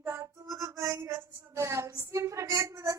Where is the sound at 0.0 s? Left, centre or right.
Right.